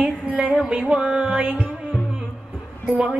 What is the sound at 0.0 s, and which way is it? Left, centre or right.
Music, right.